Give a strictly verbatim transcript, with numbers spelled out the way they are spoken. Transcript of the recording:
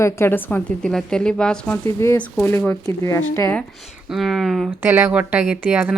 ಕೆಡಿಸ್ಕೊತಿದ್ದಿಲ್ಲ. ತಲೆ ಬಾಚ್ಕೊತಿದ್ವಿ, ಸ್ಕೂಲಿಗೆ ಹೋಗ್ತಿದ್ವಿ ಅಷ್ಟೇ. ತಲ್ಯಾಗ ಹೊಟ್ಟಾಗೈತಿ ಅದನ್ನ.